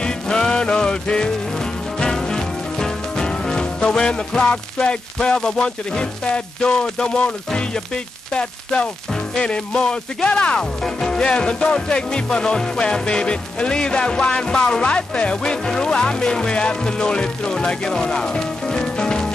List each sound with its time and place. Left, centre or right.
0.0 s music: left
9.3 s music: left
10.8 s music: centre